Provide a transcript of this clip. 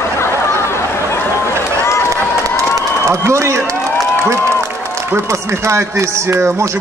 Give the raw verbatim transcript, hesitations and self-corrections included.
Одну рі... Ви, ви посміхаєтесь, може.